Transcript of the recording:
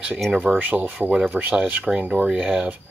Makes it universal for whatever size screen door you have.